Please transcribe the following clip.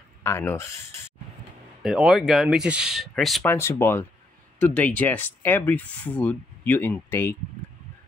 anus. The organ which is responsible to digest every food you intake.